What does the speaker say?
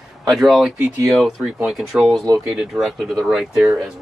Hydraulic PTO, 3-point controls located directly to the right there as